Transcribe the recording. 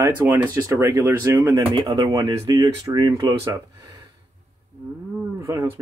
One is just a regular zoom, and then the other one is the extreme close-up.